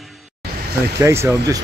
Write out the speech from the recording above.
Okay, so I'm just